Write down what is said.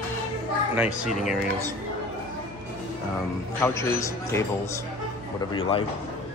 Nice seating areas. Couches, tables, whatever you like.